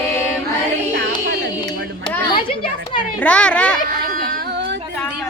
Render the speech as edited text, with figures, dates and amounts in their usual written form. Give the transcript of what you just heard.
రా రా.